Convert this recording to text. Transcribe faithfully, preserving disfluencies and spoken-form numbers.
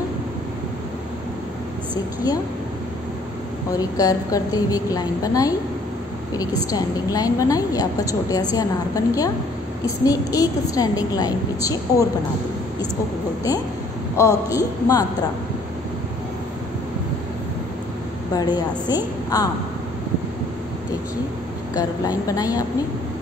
इसे किया और एक कर्व करते हुए एक लाइन बनाई, फिर एक स्टैंडिंग लाइन बनाई। ये आपका छोटे से अनार बन गया। इसमें एक स्टैंडिंग लाइन पीछे और बना दी। इसको बोलते हैं अ की मात्रा। बड़े आ से आम। देखिए कर्व लाइन बनाई आपने।